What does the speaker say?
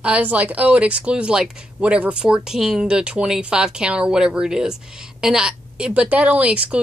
I was like, oh, it excludes like whatever 14 to 25 count or whatever it is. But that only excludes